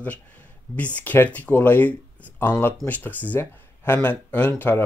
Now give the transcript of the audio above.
Biz kertik olayı anlatmıştık size. Hemen ön taraf.